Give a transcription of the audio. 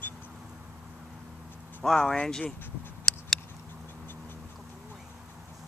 Wow, Angie. Good boy.